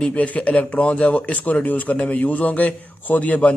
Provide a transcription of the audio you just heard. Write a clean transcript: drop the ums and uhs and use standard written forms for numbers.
के इलेक्ट्रॉन्स है वो इसको रिड्यूस करने में यूज होंगे, खुद ये बन।